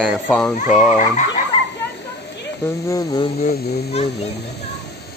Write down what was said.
Fantom.